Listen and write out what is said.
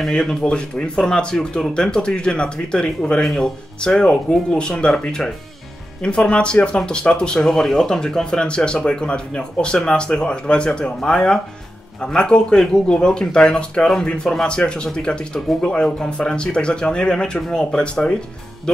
Jednu dôležitú informáciu, ktorú tento týždeň na Twitteri uverejnil CEO Google Sundar Pichai. Informácia v tomto statuse hovorí o tom, že konferencia sa bude konať v dňoch 18. až 20. mája a nakoľko je Google veľkým tajnostkárom v informáciách, čo sa týka týchto Google I/O konferencií, tak zatiaľ nevieme, čo by mohol predstaviť.